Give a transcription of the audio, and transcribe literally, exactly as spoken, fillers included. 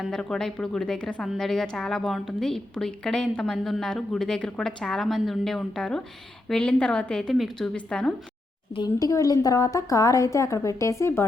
అందరూ కూడా ఇప్పుడు గుడి దగ్గర సందడిగా చాలా బాగుంటుంది. ఇప్పుడు ఇక్కడే ఇంతమంది ఉన్నారు, గుడి దగ్గర కూడా చాలా మంది ఉండే ఉంటారు. వెళ్ళిన తర్వాత అయితే మీకు చూపిస్తాను. ఇంటికి వెళ్ళిన తర్వాత కార్ అయితే అక్కడ పెట్టేసి.